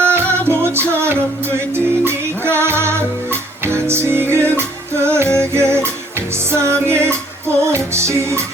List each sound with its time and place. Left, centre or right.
0.0 s music: right